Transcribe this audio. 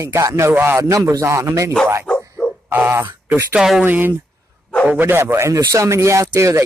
Ain't got no numbers on them anyway. They're stolen or whatever. And there's so many out there that